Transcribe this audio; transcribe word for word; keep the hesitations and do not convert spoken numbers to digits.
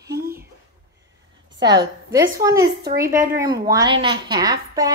So this one is three bedroom, one and a half bath.